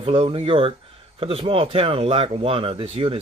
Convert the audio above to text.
Buffalo, New York. From the small town of Lackawanna, this unit